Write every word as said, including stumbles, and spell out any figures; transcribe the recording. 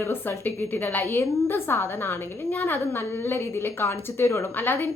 Result കിട്ടിയിട്ടുള്ള എന്ത് സാധനമാണെങ്കിലും ഞാൻ അത് നല്ല രീതിയിൽ കാണിച്ചു തരുള്ളൂ. അല്ലാതെ.